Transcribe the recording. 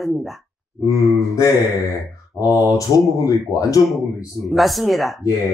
네. 좋은 부분도 있고 안 좋은 부분도 있습니다. 맞습니다. 예.